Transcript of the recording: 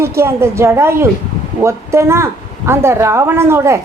இன்னைக்கு அந்த ஜடாயு ஒத்தனா அந்த ராவணனோட.